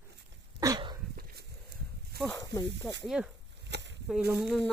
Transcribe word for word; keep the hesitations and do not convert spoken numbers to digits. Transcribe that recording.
Oh my God, ayo. Mailom na.